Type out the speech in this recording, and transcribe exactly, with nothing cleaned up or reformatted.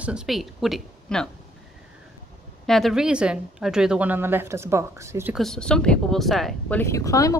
Speed, would it? No. Now the reason I drew the one on the left as a box is because some people will say, well, if you climb up